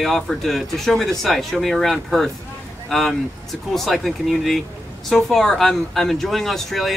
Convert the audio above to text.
They offered to show me the site, show me around Perth. It's a cool cycling community. So far, I'm enjoying Australia.